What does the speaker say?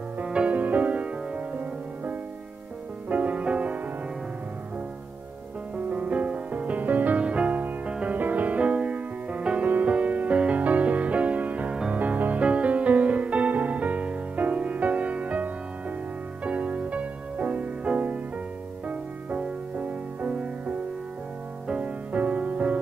(no speech)